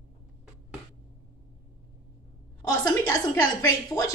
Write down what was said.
Or somebody got some kind of great fortune.